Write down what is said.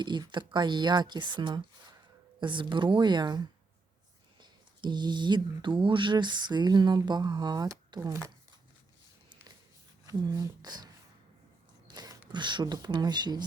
І така якісна зброя. Її дуже сильно багато. От. Прошу, допоможіть.